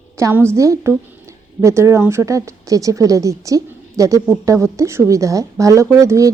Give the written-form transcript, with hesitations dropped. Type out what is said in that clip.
চামচ দিয়ে একটু ভেতরের অংশটা চেঁচে ফেলে দিচ্ছি, যাতে পুরটা ভরতে সুবিধা হয়। ভালো করে ধুয়ে।